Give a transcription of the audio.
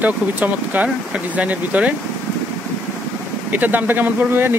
এটাও খুবই চমৎকার একটা ডিজাইনের ভিতরে। এটার দামটা কেমন পড়বে?